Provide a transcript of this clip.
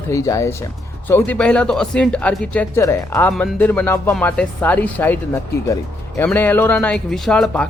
થઈ જાય છે. સૌથી પહેલા તો અસિન્ટ આર્કિટેક્ચરે આ મંદિર બનાવવા માટે સારી સાઇટ નક્કી કરી. એમણે એલોરાના એક વિશાળ ભાગ.